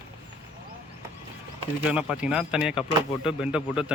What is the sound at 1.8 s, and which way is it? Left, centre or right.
Speech, centre.